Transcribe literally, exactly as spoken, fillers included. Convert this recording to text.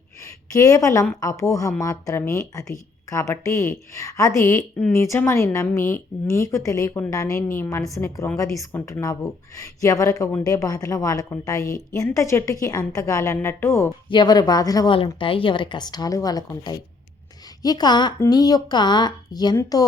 కేవలం అపోహ మాత్రమే అది. కాబట్టి అది నిజమని నమ్మి నీకు తెలియకుండానే నీ మనసుని కృంగదీసుకుంటున్నావు. ఎవరికి ఉండే బాధలు వాళ్ళకుంటాయి. ఎంత చెట్టుకి అంత గాలన్నట్టు ఎవరి బాధలు వాళ్ళుంటాయి, ఎవరి కష్టాలు వాళ్ళకుంటాయి. ఇక నీ యొక్క ఎంతో.